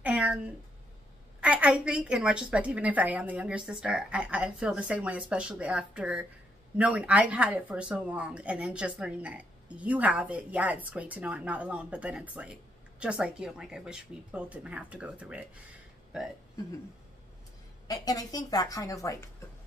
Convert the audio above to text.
And I think in retrospect, even if I am the younger sister, I feel the same way, especially after knowing I've had it for so long and then just learning that you have it. Yeah, it's great to know I'm not alone, but then it's like, just like you, I'm like, I wish we both didn't have to go through it. But And I think that kind of like